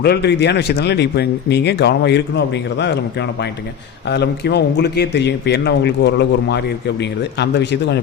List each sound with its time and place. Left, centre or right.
0.0 s a man's voice: left